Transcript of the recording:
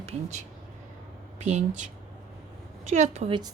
5. 5. Czyli odpowiedź.